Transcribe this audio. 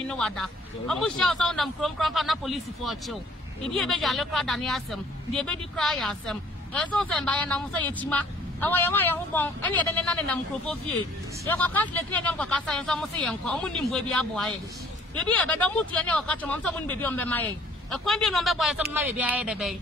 Ne wada. Ɔmo hyia wo sɛ wonam kurom koraa mpa na polisifoɔ ɔkye wo. Biribi a ɛbɛdwale koraa dane asɛm. Deɛ ɛbɛdi koraa yɛ asɛm. Ɛyɛ sɛ wo sɛ mba yɛnam sɛ yɛkyima. Ɛwɔ yɛn ho a yɛn ho bɔn ɛne yɛde nenam nenam nkurɔfoɔ fie. Yɛkɔ councilate ne yɛne ɔmo kɔkasa yɛn nso ɔmo se yɛnkɔ. Ɔmo nni mboa bi aboa yɛn. Baabi a yɛbɛda ɔmo tu yɛn ne yɛkɔka kyerɛ ɔmo sɛ ɔmo nni baabi a ɔmo bɛma yɛn. Ɛkwan bi na ɔmo bɛboa yɛn sɛ ɔmo bɛma baabi ayɛ dɛ bɛn.